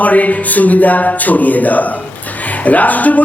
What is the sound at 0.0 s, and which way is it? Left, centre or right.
Speech, left.